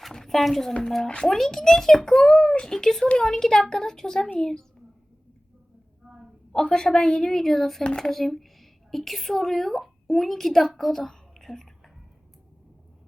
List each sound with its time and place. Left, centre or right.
0.1 s a sound: centre
0.8 s a woman's voice: centre
1.0 s speech: left
1.3 s a woman's voice: centre
2.2 s a woman's voice: left
6.5 s a woman's voice: centre
7.9 s speech: centre
8.1 s a woman's voice: centre